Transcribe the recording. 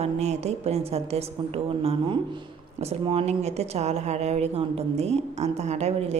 అన్నీ అయితే ఇప్పుడు నేను సర్దేసుకుంటూ ఉన్నాను. అసలు మార్నింగ్ అయితే చాలా హడావిడిగా ఉంటుంది. అంత హడావిడి.